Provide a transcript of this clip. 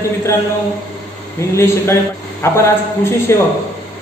मित्रांनो, मी निलेश शेकाळे. आपण आज कृषी सेवक.